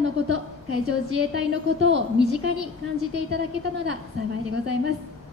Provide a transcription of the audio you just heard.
のこと、海上自衛隊のことを身近に感じていただけたなら幸いでございます。